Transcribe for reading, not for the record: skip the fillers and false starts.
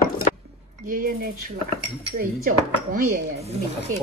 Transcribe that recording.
爷爷爱吃辣，这一叫红爷爷就没开。